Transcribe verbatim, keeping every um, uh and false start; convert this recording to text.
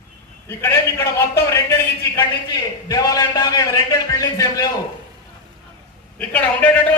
ఇక్కడేమి ఇక్కడ మొత్తం రెంటెడ్ ఇచ్చి, ఇక్కడి నుంచి దేవాలయం దాకా రెంటెడ్ బిల్డింగ్స్ ఏం లేవు. ఇక్కడ ఉండేటటువంటి.